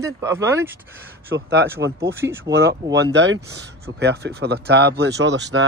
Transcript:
But I've managed. So that's on both seats, one up, one down. So perfect for the tablets or the snacks.